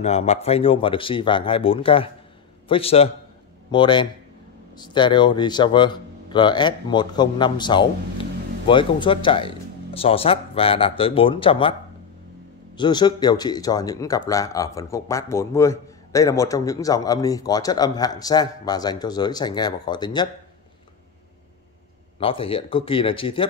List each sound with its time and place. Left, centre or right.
0.0 s speech: centre
12.7 s speech: centre
22.2 s speech: centre